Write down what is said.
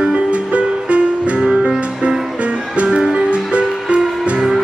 (no speech)